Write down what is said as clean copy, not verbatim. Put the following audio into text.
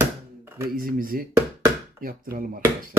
Ve izimizi yaptıralım arkadaşlar.